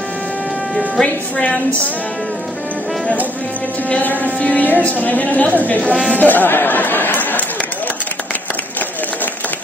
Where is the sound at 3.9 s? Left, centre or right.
Left.